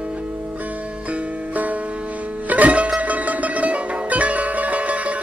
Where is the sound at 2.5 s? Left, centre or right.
Right.